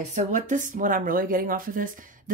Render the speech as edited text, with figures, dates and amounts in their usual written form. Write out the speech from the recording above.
So what I'm really getting off of this,